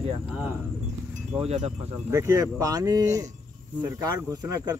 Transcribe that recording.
गया। हाँ, बहुत ज़्यादा फसल। देखिए, पानी सरकार घोषणा कर।